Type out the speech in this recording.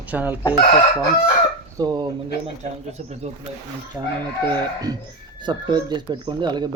Channel KSS farms. So ముందుగా మన channel చూసే ప్రతి ఒక్కరు అయితే మన ఛానల్ అయితే సబ్స్క్రైబ్ చేసి పెట్టుకోండి. అలాగే.